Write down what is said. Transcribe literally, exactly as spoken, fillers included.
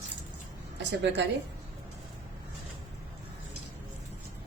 अशा प्रकारे.